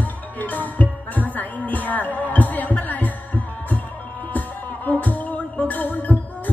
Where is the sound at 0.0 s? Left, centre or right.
Left.